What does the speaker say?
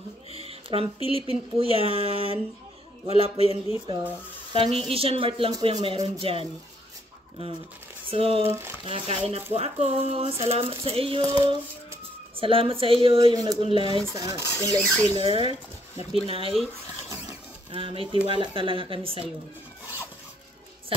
From Philippines po yan. Wala po yan dito. Tanging Asian Mart lang po yung meron dyan. So, nakakain na po ako. Salamat sa iyo. Salamat sa iyo yung nag-online sa online seller na Pinay. May tiwala talaga kami sa iyo.